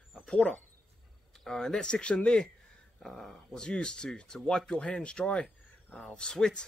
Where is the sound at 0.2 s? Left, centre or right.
Left.